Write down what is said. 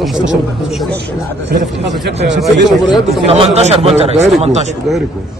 15 ست مباريات. 18 point يا ريس، 18. Very good.